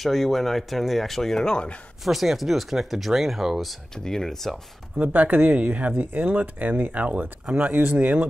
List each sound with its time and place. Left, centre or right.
0.0 s speech: centre; by 1.8 s left
2.0 s speech: centre
3.9 s speech: centre
5.0 s speech: right